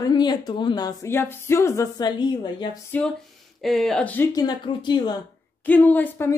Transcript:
Нету у нас. Я все засолила, я все аджики накрутила. Кинулась помидор.